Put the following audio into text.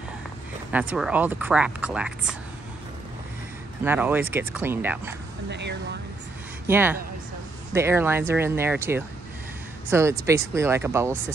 That's where all the crap collects. And that always gets cleaned out. And the airlines. Yeah. The airlines are in there too. So it's basically like a bubble system.